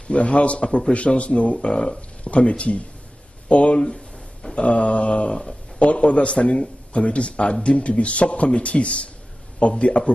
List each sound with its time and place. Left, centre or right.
0.1 s speech: left
2.0 s speech: left
3.8 s a sound: centre
4.6 s speech: left